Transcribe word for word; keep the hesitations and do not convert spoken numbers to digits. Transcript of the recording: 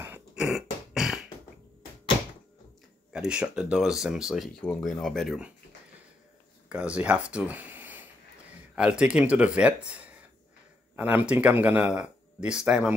Gotta shut the doors them so he won't go in our bedroom. Because we have to. I'll take him to the vet. And I think I'm gonna, this time I'm